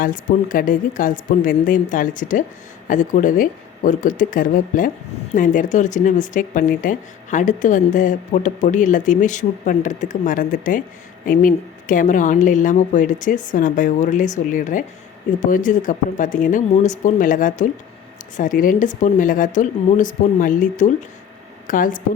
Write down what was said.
1/4 spoon கடுகு, 1/4 spoon வெந்தயம் தாளிச்சிட்டு அது கூடவே ஒரு கொத்து கருவேப்பிலை. நான் இந்த இடத்துல ஒரு சின்ன மிஸ்டேக் பண்ணிட்டேன். அடுத்து வந்த போட்ட பொடி எல்லாத்தையுமே ஷூட் பண்ணுறதுக்கு மறந்துட்டேன். ஐ மீன் கேமரா ஆனில் இல்லாமல் போயிடுச்சு. ஸோ நான் பை ஊரிலே சொல்லிடுறேன். இது பொரிஞ்சதுக்கப்புறம் பார்த்திங்கன்னா 3 ஸ்பூன் மிளகாத்தூள், சாரி 2 ஸ்பூன் மிளகாத்தூள், 3 ஸ்பூன் மல்லித்தூள், 1/4 ஸ்பூன்.